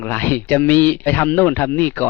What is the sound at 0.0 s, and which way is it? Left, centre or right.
Speech, left.